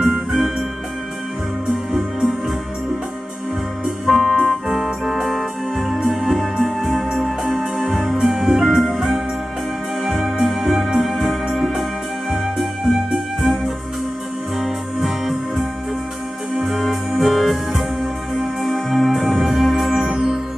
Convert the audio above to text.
(no speech)